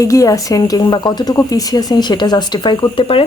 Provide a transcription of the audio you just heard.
এগিয়ে আছেন কিংবা কতটুকু পিছিয়ে আছেন সেটা জাস্টিফাই করতে পারেন।